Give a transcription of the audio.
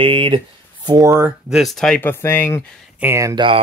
Made for this type of thing, and